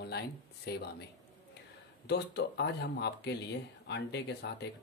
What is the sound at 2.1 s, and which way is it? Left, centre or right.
Speech, left.